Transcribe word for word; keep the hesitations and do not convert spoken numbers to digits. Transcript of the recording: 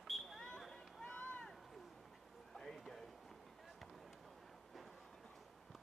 There you go.